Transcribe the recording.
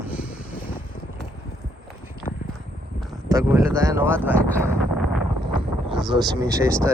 Так виглядає нова дверка. Вже зовсім інша історія.